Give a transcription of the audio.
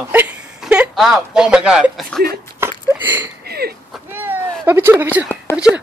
Ah, oh my God. Papi chulo, papi chulo, papi chulo.